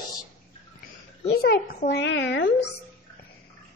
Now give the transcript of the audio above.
These are clams.